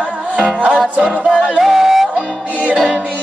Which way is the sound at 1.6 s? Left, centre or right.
Centre.